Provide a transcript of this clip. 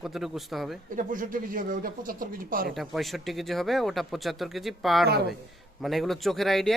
কতটুকু গোস্ত হবে? এটা 65 কেজি হবে, ওটা 75 কেজি পার। এটা 65 কেজি হবে, ওটা 75 কেজি পার হবে। মানে এগুলো চোখের আইডিয়া।